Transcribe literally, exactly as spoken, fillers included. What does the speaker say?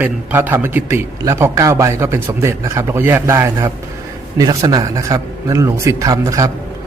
เป็นพระธรรมกิติ และพอเก้าใบก็เป็นสมเด็จนะครับ เราก็แยกได้นะครับ นี่ลักษณะนะครับ นั่นหลวงศิษย์ทำนะครับ